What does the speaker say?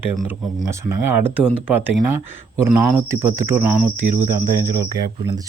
இருந்திருக்கும் அப்படின்னு சொன்னாங்க. அடுத்து வந்து பார்த்திங்கன்னா ஒரு 410 டு 420 அந்த ரேஞ்சில் ஒரு கேப் விழுந்துச்சு.